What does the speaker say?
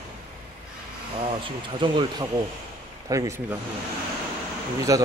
아, 지금 자전거를 타고 달리고 있습니다. 이 자전거.